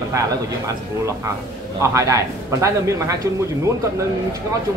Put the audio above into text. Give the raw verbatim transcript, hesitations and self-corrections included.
ប៉ុន្តែឥឡូវក៏យើងបានសម្រួលអស់ហើយអស់ហើយដែរ ប៉ុន្តែនៅមានមហាជនមួយចំនួនគាត់នៅឆ្ងល់ជុំ។